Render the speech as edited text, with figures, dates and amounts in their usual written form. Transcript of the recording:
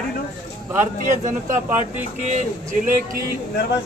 Bharatiya Janata party के जिले की।